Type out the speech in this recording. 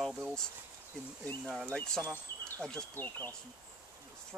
Bulbils in late summer and just broadcast them.